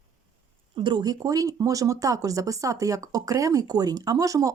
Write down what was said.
Другий корінь можемо також записати як окремий корінь, а можемо